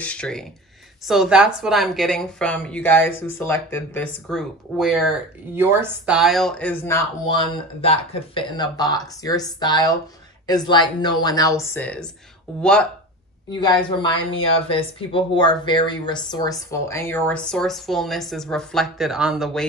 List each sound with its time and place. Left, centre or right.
0.0 s speech: centre
13.5 s speech: centre